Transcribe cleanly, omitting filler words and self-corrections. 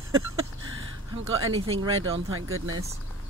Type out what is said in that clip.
I haven't got anything red on, thank goodness.